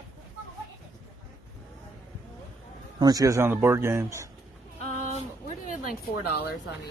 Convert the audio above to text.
How much you guys on the board games? We're doing like $4 on